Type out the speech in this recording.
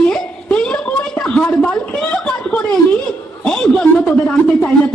এইরকম একটা হারবাল খেয়ে কাজ করে এলি, এই জন্য তোদের আনতে চাই না।